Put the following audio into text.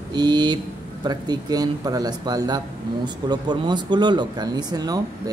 Y practiquen para la espalda músculo por músculo, localícenlo.